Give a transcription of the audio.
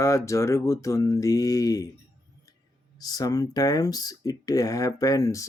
జరుగుతుంది. Sometimes it happens.